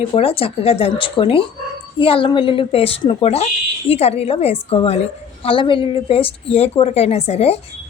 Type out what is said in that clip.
కూడా చక్కగా దంచుకొని ఈ అల్లం వెల్లుల్లి పేస్ట్ను కూడా ఈ కర్రీలో వేసుకోవాలి. అల్లం వెల్లుల్లి పేస్ట్ ఏ కూరకైనా సరే.